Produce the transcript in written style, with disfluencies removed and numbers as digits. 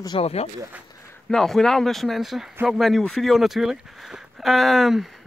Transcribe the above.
Vanzelf, ja? Ja. Nou, goedenavond beste mensen. Welkom bij een nieuwe video natuurlijk.